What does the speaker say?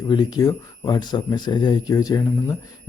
വിളിക്കുകയോ WhatsApp message അയക്കുകയോ ചെയ്യണമെന്ന്.